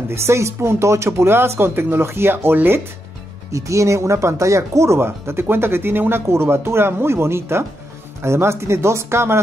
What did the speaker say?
De 6.8 pulgadas con tecnología OLED y tiene una pantalla curva. Date cuenta que tiene una curvatura muy bonita. Además tiene dos cámaras.